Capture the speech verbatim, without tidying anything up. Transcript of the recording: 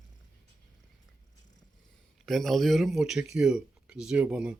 Ben alıyorum, o çekiyor. Kızıyor bana.